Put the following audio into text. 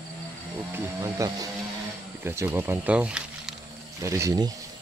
Oke, mantap. Kita coba pantau dari sini.